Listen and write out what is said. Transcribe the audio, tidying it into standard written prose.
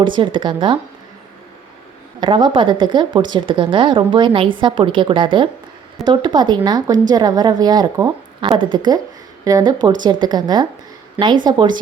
பொடிச்சு எடுத்துக்கோங்க. ரவை பதத்துக்கு பொடிச்சு எடுத்துக்கோங்க. ரொம்பவே நைஸாக பொடிக்கக்கூடாது. தொட்டு பார்த்தீங்கன்னா கொஞ்சம் ரவை ரவையாக இருக்கும். பதத்துக்கு இதை வந்து பொடிச்சு எடுத்துக்கோங்க. நைஸாக பொடிச்சு.